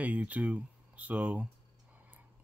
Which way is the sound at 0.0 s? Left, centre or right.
Centre.